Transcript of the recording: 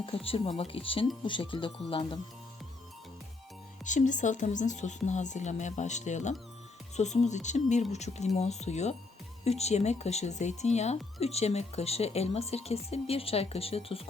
Kaçırmamak için bu şekilde kullandım. Şimdi salatamızın sosunu hazırlamaya başlayalım. Sosumuz için 1,5 limon suyu, 3 yemek kaşığı zeytinyağı, 3 yemek kaşığı elma sirkesi, 1 çay kaşığı tuz.